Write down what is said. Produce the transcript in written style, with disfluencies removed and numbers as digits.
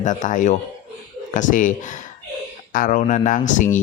Na tayo kasi araw na ng singi.